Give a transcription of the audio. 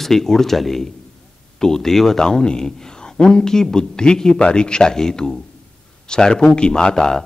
से उड़ चले तो देवताओं ने उनकी बुद्धि की परीक्षा हेतु सर्पों की माता।